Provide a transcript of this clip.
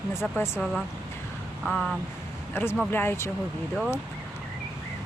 Не записувала розмовляючого відео.